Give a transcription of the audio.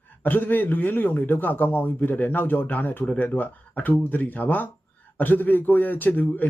အထူးသဖြင့်လူရင်းလူယုံတွေဒုက္ခကောင်းကောင်းကြီးပေးတတ်တဲ့နောက်ကျောဓားနဲ့ထိုးတတ်တဲ့အတွက်အထူးသတိထားပါ။အထူးသဖြင့်ကိုယ့်ရဲ့ချစ်သူအိမ်